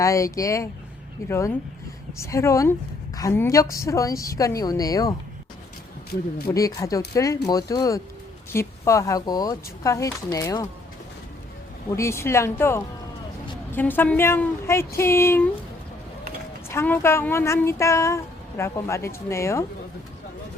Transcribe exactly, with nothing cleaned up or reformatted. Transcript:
나에게 이런 새로운 감격스러운 시간이 오네요. 우리 가족들 모두 기뻐하고 축하해 주네요. 우리 신랑도 김선명 화이팅! 상우가 응원합니다. 라고 말해주네요.